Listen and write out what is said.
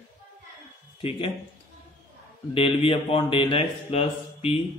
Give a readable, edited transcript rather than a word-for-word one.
ठीक आहे, del v upon del x plus p.